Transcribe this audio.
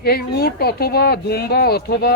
এই উট অথবা দুম্বা অথবা